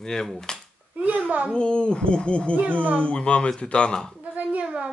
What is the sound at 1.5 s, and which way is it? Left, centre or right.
Speech, left.